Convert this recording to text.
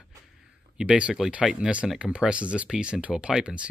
You basically tighten this and it compresses this piece into a pipe and